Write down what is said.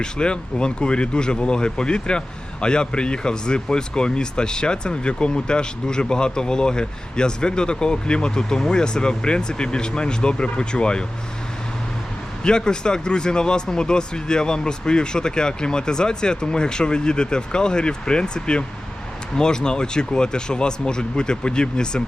Прийшли. У Ванкувері дуже вологе повітря, а я приїхав з польського міста Щецин, в якому теж дуже багато вологи. Я звик до такого клімату, тому я себе в принципі більш-менш добре почуваю. Якось так, друзі, на власному досвіді я вам розповів, що таке акліматизація, тому якщо ви їдете в Калгарі, в принципі, можна очікувати, що у вас можуть бути подібні симптоми.